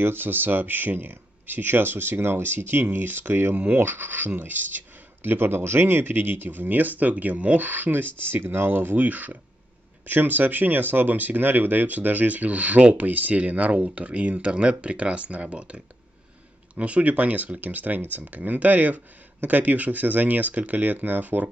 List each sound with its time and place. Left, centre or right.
0.0 s speech: right